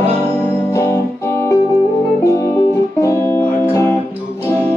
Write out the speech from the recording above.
Akan toki.